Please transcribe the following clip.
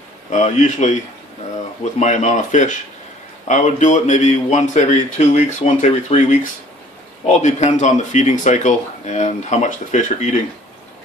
Usually, with my amount of fish, I would do it maybe once every 2 weeks, once every 3 weeks. All depends on the feeding cycle and how much the fish are eating.